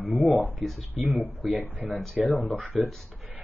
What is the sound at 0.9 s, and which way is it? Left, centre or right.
Speech, right.